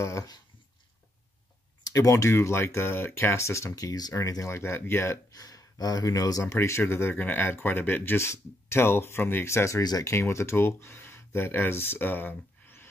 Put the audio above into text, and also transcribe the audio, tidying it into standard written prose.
It won't do like the CAS system keys or anything like that yet. Who knows? I'm pretty sure that they're going to add quite a bit. Just tell from the accessories that came with the tool that as